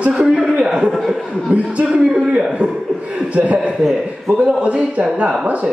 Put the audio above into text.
ちゃ首振るやん。めっちゃ首振るやん。じゃなくて、僕のおじいちゃんがマンション。